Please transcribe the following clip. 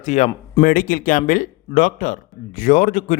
Medical ക്യാമ്പിൽ doctor George.